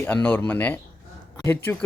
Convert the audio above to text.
ಅನ್ನೋರ್ ಮನೆ. ಹೆಚ್ಚು.